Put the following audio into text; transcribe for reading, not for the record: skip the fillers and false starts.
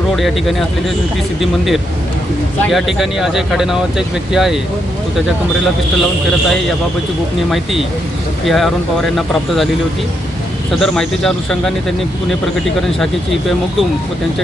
Road या ठिकाणी असलेले रिद्धी सिद्धी मंदिर या ठिकाणी अजय खाडे नावाचा एक व्यक्ती आहे, तो त्याच्या कमरेला पिस्टल लावून फिरत आहे. याबाबतची गोपनीय माहिती PI Arun Pawar यांना प्राप्त झालेली होती. सदर माहितीच्या अनुषंगाने त्यांनी पुणे प्रकटीकरण शाखेचे EPI Magdum व त्यांच्या